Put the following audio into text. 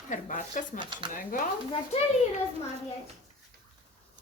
Herbatka, smacznego. Zaczęli rozmawiać.